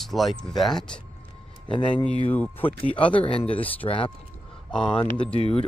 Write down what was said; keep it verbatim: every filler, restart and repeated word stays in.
Like that. And then you put the other end of the strap on the dude.